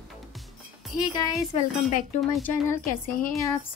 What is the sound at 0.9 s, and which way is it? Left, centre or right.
Speech, centre.